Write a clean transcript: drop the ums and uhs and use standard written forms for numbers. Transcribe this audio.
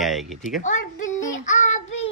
आएगी, ठीक है। और बिल्ली आ भी।